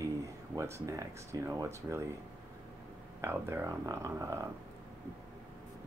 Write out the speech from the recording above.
What's next, you know, what's really out there on a